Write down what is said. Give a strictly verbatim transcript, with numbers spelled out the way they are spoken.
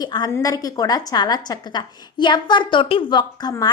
అందరికీ కూడా చాలా చక్కగా ఎవరితోటి ఒక్క మాట.